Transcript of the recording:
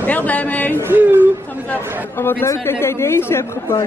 Heel blij mee. Thumbs up. Oh, wat leuk dat jij deze hebt gepakt.